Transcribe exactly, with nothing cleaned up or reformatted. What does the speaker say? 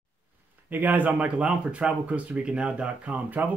Hey guys, I'm Michael Allen for Travel Costa Rica Now dot com. Travel